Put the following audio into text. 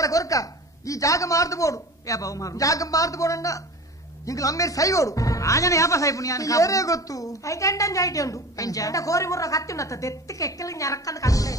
ಕೊರ್ಕ ಈ ಜಾಗ ಮಾರ್ದು ಬೋಡು. ಜಾಗ ಮಾರ್ದು ಬೋಡಣ್ಣ ಇಂಗ್ಲ ಅಮ್ಮೇರ್ ಸೈಯೋಡು. ಆಜನ ಯಾಪ ಸೈಪುನಿ? ಏರೇ ಗೊತ್ತು. ಐಗಂಡಂಜ ಐಟೆ ಉಂಡು. ಎಂಚ? ಕೋರಿ ಮುರ್ರ ಕತ್ತಿನತ್ತ ದೆತ್ತಿ ಕೆಕ್ಕೆಲ ñರಕ್ಕಂದ ಕತ್ತೆ.